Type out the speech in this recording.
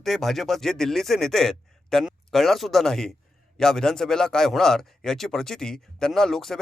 ते भाजपा जे दिल्लीचे नेते आहेत त्यांना कळणार सुद्धा नाही. या विधानसभेला काय होणार याची प्रचिती त्यांना लोकसभेत.